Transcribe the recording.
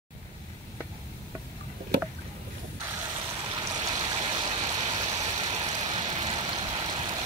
(no speech)